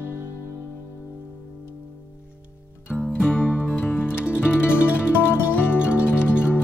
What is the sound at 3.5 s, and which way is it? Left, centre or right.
Music, centre.